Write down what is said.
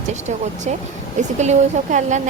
চেষ্টা করছে। বেসিক্যালি ওইসব খেলনা।